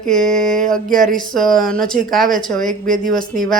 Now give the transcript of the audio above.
કે અગિયારીસ નજીક આવે છે, હવે 1-2 દિવસની વાર.